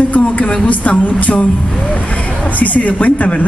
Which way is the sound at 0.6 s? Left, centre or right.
Left.